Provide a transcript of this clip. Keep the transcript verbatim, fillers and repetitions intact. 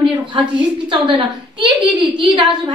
उनीहरू हिचकिचाउँदैन। ती दिदी, ती दाजुभाइ।